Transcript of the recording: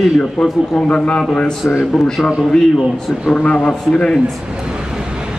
E poi fu condannato a essere bruciato vivo se tornava a Firenze.